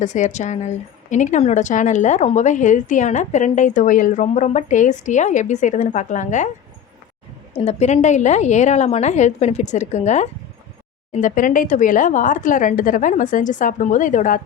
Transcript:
Desire channel. இன்றைக்கி நம்மளோட சேனலில் ரொம்பவே ஹெல்த்தியான பிரண்டை துவையல் ரொம்ப ரொம்ப டேஸ்டியாக எப்படி செய்கிறதுன்னு பார்க்கலாங்க. இந்த பிரண்டையில் ஏராளமான ஹெல்த் பெனிஃபிட்ஸ் இருக்குங்க. இந்த பிரண்டை துவையலை வாரத்தில் 2 தடவை நம்ம செஞ்சு சாப்பிடும்போது இதோட